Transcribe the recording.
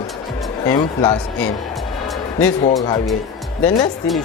M plus N. This is what we have here. The next thing is